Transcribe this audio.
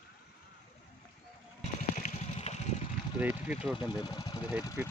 ఇది 80 feet road అండి. ఇది 80 ఫీట్.